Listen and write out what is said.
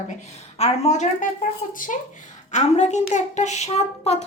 আর মজার ব্যাপার হচ্ছে আমরা কিন্তু একটা সাত পাথর।